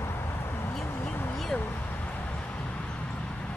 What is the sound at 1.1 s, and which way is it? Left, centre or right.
Vehicle, left.